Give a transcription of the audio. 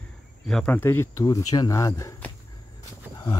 Já plantei de tudo, não tinha nada.